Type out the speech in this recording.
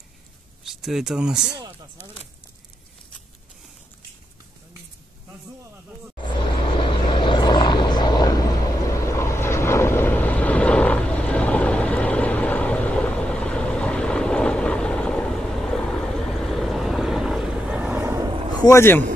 Что это у нас? Ходим.